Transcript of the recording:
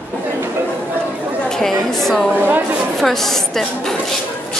Okay, so first step.